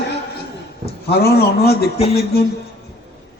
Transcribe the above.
কারণ অনরা দেইকতে লাইগ্গুন,